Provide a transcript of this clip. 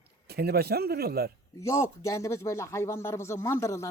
Kendi başına mı duruyorlar? Yok, kendimiz böyle hayvanlarımızı mandıralar.